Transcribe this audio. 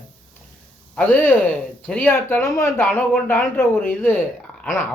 அது தெரியாதனமாக அந்த அனகொண்டான்ற ஒரு இது. ஆனால்.